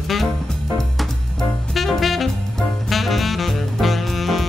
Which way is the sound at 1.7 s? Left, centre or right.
Centre.